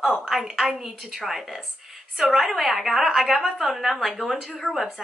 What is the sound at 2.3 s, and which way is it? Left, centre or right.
A woman's voice, centre.